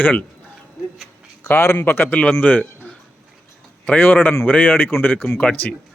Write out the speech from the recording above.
காரின் பக்கத்தில் வந்து டிரைவருடன் உரையாடி கொண்டிருக்கும் காட்சி.